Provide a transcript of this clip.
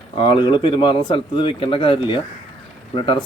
ആളുകൾ പെരുമാറുന്ന സ്ഥലത്ത് ഇത് വെക്കേണ്ട കാര്യമില്ല. പിന്നെ ടെറസ്.